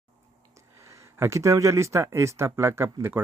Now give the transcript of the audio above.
Aquí tenemos ya lista esta placa decorativa.